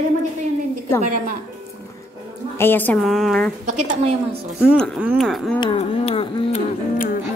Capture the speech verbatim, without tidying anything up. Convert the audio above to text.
Lagay mo dito yung hindi Lang. Para ma... A S M R. Pakita mo yung mga sauce. Mm, mm, mm, mm, mm, mm.